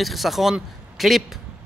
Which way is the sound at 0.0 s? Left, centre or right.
Centre.